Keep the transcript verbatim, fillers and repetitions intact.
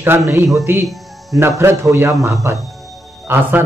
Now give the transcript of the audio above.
नहीं होती, नफरत हो या मोहब्बत, आशा।